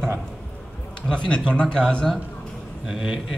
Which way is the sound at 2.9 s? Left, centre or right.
Centre.